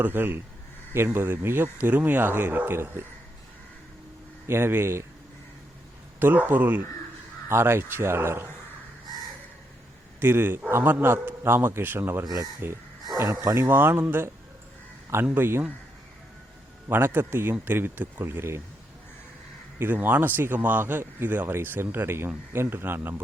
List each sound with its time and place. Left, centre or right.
0.0 s speech: right
4.4 s a man's voice: right
6.1 s speech: right
7.4 s a man's voice: right
10.2 s speech: right
12.2 s speech: right
13.6 s a man's voice: right
16.9 s speech: right
19.8 s speech: right